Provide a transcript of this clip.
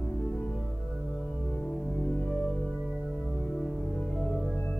(no speech)